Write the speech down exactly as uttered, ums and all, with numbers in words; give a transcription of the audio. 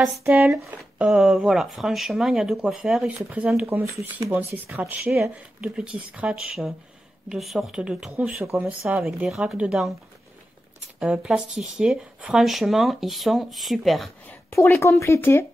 Pastel, euh, voilà, franchement, il y a de quoi faire. Il se présente comme ceci. Bon, c'est scratché, hein, de petits scratchs, de sorte de trousses comme ça, avec des racks dedans, euh, plastifiés. Franchement, ils sont super. Pour les compléter,